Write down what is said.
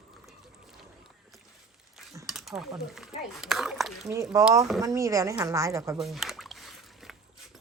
พอก่อน มีบอมันมีแล้วในหันหลายเดี๋ยวคอยเบิ่ง